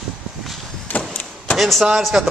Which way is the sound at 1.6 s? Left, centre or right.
Centre.